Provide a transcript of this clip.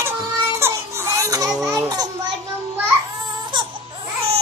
Oh.